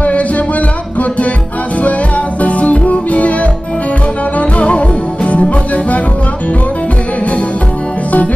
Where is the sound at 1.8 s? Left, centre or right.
Left.